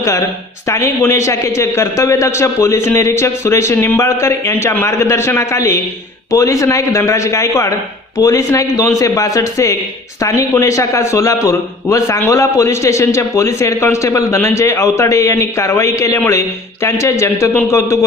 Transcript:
स्थानिक गुन्हे शाखेचे कर्तव्यदक्ष पोलीस निरीक्षक सुरेश निंबाळकर यांच्या मार्गदर्शनाखाली पोलीस नाईक धनराज गायकवाड, पोलीस नाईक 262 शेख, स्थानिक गुन्हे शाखा सोलापूर व सांगोला पोलीस स्टेशनचे police head constable Dhananjay Awtade यांनी कारवाई केल्यामुळे त्यांचे जनतेतून कौतुक.